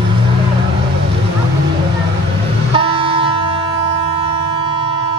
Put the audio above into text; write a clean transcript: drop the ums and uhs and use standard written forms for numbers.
(no speech)